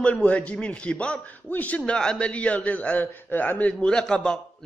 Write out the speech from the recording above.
المهاجمين الكبار. وين شفنا عملية مراقبة.